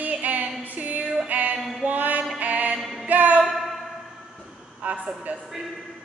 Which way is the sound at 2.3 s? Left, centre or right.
Right.